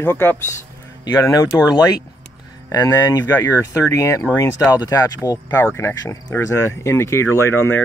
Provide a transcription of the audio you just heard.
Hookups, you got an outdoor light, and then you've got your 30 amp marine style detachable power connection. There is an indicator light on there.